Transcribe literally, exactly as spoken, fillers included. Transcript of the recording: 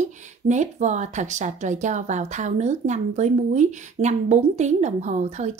Nếp vo thật sạch rồi cho vào thau nước ngâm với muối, ngâm bốn tiếng đồng hồ thôi.